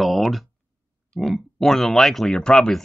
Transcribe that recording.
Well, more than likely, you're probably